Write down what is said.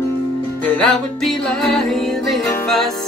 And I would be lying if I